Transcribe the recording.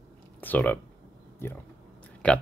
Sort of, you know, got